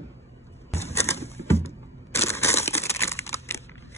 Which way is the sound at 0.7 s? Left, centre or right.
Centre.